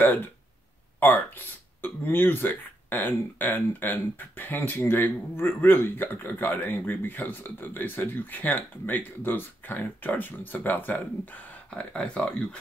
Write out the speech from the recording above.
Said arts, music, and painting, they really got angry because they said you can't make those kind of judgments about that. And I thought you